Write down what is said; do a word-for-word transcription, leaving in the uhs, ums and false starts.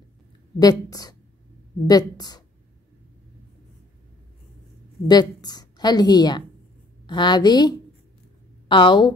Bit، bit، bit. هل هي هذه أو؟